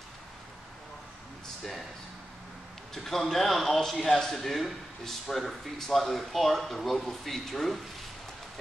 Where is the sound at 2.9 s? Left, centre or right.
Centre.